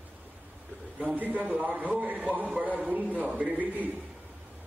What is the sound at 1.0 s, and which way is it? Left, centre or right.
A man's voice, right.